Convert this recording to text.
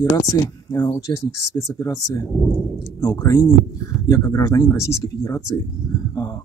Федерации, участник спецоперации на Украине. Я как гражданин Российской Федерации.